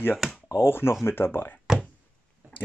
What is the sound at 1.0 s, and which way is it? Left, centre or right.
Speech, left.